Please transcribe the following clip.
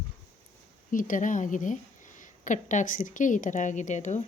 ಈ ಥರ ಆಗಿದೆ. ಕಟ್ಟಾಕ್ಸಿದ್ದಕ್ಕೆ ಈ ಥರ ಆಗಿದೆ ಅದು.